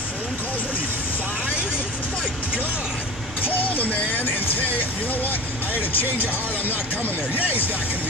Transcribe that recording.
Phone calls? What are you, 5? My God. Call the man and say, you know what? I had a change of heart. I'm not coming there. Yeah, he's not going to be.